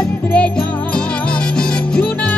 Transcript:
Estrella y una.